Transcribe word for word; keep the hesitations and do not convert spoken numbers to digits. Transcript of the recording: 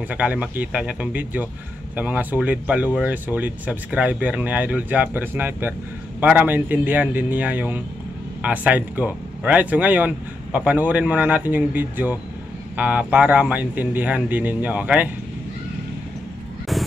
Kung sakali makita niya itong video sa mga solid followers, solid subscriber ni Idol Japer Sniper, para maintindihan din niya yung uh, side ko. Alright, so ngayon, papanoorin muna natin yung video uh, para maintindihan din ninyo, okay?